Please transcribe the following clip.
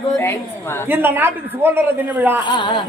இந்த நாட்டுக்கு சுதந்திர தின விழா.